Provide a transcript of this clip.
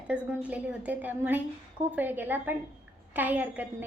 त्यातच गुंतलेले होते, त्यामुळे खूप वेळ गेला, पण काही हरकत नाही.